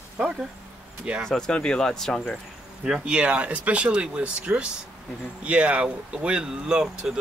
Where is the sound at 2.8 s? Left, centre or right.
Centre.